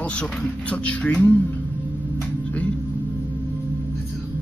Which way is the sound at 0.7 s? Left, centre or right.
Centre.